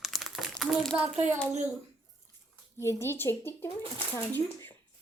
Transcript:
Bunları da arkaya alalım. 7'yi çektik, değil mi? İki tane çekmiş.